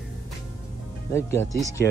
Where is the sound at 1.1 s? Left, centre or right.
Centre.